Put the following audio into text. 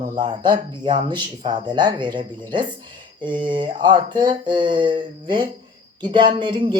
Konularda yanlış ifadeler verebiliriz. Artı ve gidenlerin